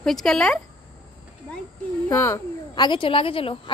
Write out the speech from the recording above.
Which colour? हाँ, आगे चलो, आगे चलो।